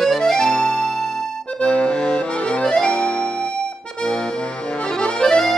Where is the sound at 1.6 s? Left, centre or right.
Centre.